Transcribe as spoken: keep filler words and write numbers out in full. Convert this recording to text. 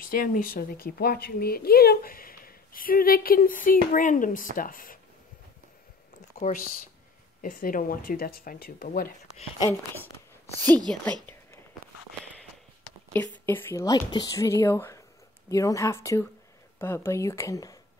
Understand me, so they keep watching me, you know, so they can see random stuff. Of course, if they don't want to, that's fine too, but whatever. Anyways, see you later. If, if you like this video, you don't have to, but, but you can.